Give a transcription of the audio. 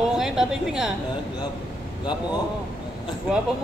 Ngayon, Tatay Ting ah. Gwapo, oh. Gwapo mo.